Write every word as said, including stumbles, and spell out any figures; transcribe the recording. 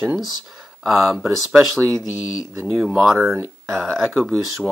Um, but especially the, the new modern uh, EcoBoost one.